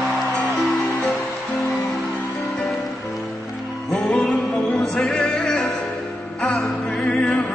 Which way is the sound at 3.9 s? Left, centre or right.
Left.